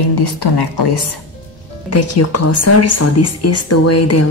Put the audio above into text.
These two necklace. Take you closer, so this is the way they